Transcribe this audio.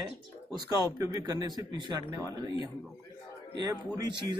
उसका उपयोग भी करने से पीछे हटने वाले नहीं है हम लोग। ये पूरी चीज।